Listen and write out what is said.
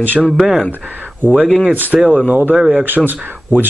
Bend, wagging its tail in all directions, which